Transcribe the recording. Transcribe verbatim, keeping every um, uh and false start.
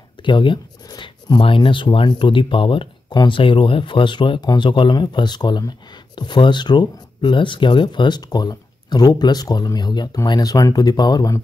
तो क्या हो गया minus one to the power, कौन सा ये रो है, फर्स्ट रो है, कौन सा कॉलम है, फर्स्ट कॉलम है, तो first row plus क्या हो गया, first column, row plus column ये हो गया। तो minus one to the power one.